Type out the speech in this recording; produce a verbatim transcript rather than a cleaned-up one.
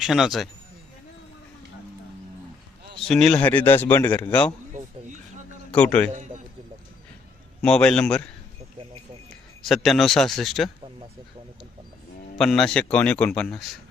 नावाचं आहे सुनील हरिदास बंडगर, गाव कवटळे. मोबाईल नंबर सत्त्याण्णव सहासष्ट पन्नास एकावन्न एकोणपन्नास.